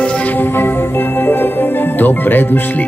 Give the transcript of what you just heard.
Добре дошли!